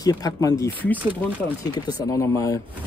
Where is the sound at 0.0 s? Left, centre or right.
Centre.